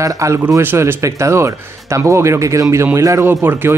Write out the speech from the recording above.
Al grueso del espectador. Tampoco quiero que quede un vídeo muy largo porque hoy